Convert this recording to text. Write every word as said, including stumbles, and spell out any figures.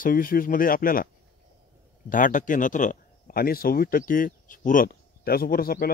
सव्वीस वीसमध्ये आपल्याला दहा टक्के नत्र आणि सव्वीस टक्के स्फुरद, त्यासोबतच आपल्याला.